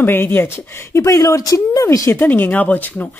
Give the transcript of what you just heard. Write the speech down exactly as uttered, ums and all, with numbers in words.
நம்ம எழுதியாச்சு. இப்போ இதில் ஒரு சின்ன விஷயத்தை நீங்கள் ஞாபகம் வச்சுக்கணும்.